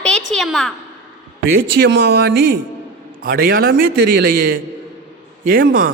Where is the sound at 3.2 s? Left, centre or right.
Right.